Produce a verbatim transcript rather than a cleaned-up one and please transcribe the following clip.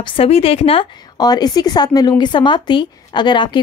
आप सभी देखना। और इसी के साथ मैं लूँगी समाप्ति। अगर आपकी।